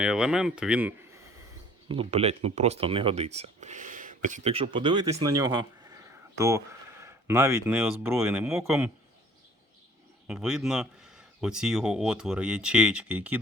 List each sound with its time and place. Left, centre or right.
0.0 s speech: centre
1.9 s speech: right
5.4 s a sound: centre
7.0 s speech: centre
10.2 s speech: centre